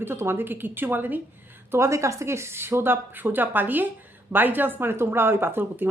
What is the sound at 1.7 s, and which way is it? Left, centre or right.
Speech, right.